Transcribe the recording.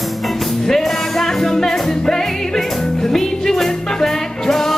Said I got your message, baby, to meet you with my black draw.